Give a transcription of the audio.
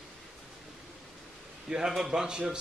You have a bunch of